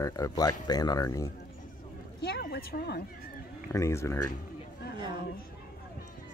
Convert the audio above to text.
A black band on her knee. Yeah, what's wrong? Her knee's been hurting. Uh-oh.